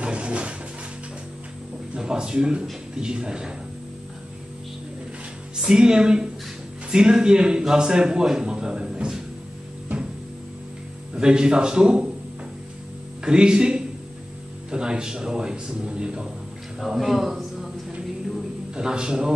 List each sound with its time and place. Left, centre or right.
0.0 s music: right
2.0 s speech: centre
5.7 s a man's voice: centre
11.1 s speech: right
13.2 s speech: right
16.8 s a man's voice: centre
18.8 s speech: centre